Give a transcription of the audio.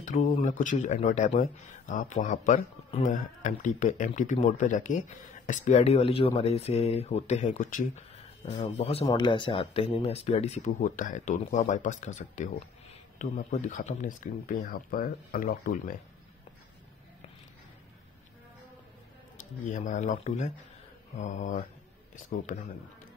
Through मतलब कुछ Android app में आप वहाँ पर MTP mode पे जाके SPID वाले जो हमारे जैसे होते हैं, कुछ बहुत से मॉडल ऐसे आते हैं जिनमें SPID CPU होता है, तो उनको आप बाईपास कर सकते हो। तो मैं आपको दिखाता हूँ अपने स्क्रीन पे यहाँ पर अनलॉक टूल में, ये हमारा अनलॉक टूल है और इसको ओपन होने।